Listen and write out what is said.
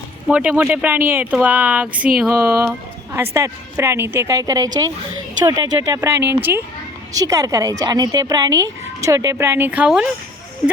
मोठे मोठे प्राणी आहेत, वाघ, सिंह असतात प्राणी. ते काय करायचे? छोट्या छोट्या प्राण्यांची शिकार करायचे आणि ते प्राणी, छोटे प्राणी खाऊन.